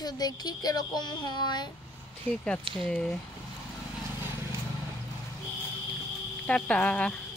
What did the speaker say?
দেখি কিরকম হয়। ঠিক আছে, টাটা।